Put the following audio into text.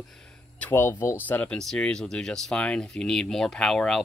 12 volt setup in series will do just fine. If you need more power out.